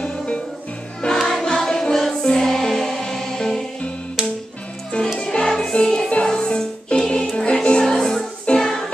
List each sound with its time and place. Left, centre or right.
1.1 s music: centre
1.4 s music: centre
4.9 s music: centre